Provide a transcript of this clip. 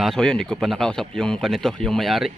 So yun, hindi ko pa nakausap yung kanito, yung may-ari.